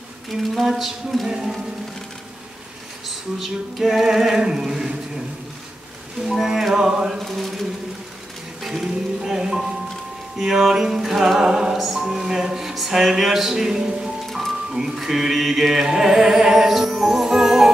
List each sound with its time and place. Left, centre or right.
0.3 s a sound: centre
1.2 s music: centre
3.3 s music: centre
6.2 s music: centre
7.2 s mantra: centre
8.6 s speech: centre
10.3 s music: centre